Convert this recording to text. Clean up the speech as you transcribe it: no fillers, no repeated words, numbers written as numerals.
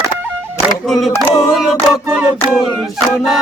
বকুল ফুল, বকুল ফুল, সোনা।